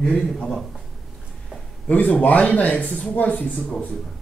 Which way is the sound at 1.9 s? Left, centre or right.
Left.